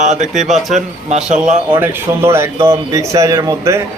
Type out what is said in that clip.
দেখতেই পাচ্ছেন মাশাআল্লাহ অনেক সুন্দর, একদম বিগ সাইজের মধ্যে।